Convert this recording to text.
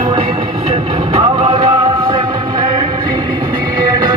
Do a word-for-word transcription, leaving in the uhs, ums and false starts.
അവകാശങ്ങൾ.